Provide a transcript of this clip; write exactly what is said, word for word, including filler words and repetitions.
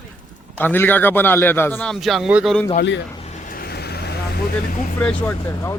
अनिल काका पण आले आहेत आज. आमची आंघोळ करून झाली आहे. आंघोळ केली, खूप फ्रेश वाटतंय.